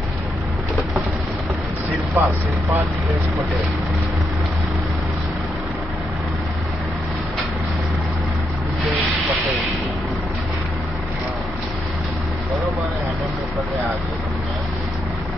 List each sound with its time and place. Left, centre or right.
2.1 s speech: right